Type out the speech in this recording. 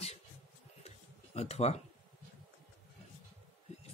અથવા.